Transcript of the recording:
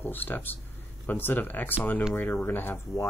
Steps. But instead of x on the numerator, we're going to have y.